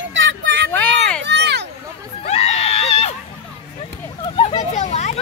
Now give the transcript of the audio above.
Wesley!